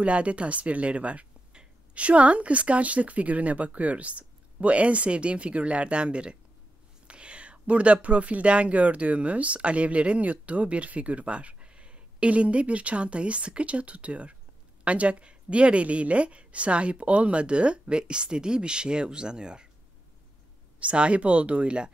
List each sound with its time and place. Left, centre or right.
0.0 s speech: right
20.8 s speech: right
21.6 s speech: right